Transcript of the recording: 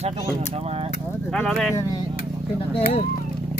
Nó đây.